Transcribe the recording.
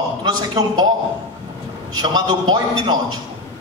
Trouxe aqui um pó chamado pó hipnótico.